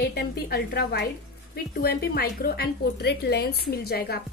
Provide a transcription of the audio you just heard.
8 MP ultra wide with 2 MP micro and portrait lens मिल जाएगा।